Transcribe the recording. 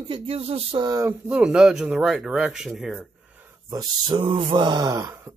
It gives us a little nudge in the right direction here. Vesuva.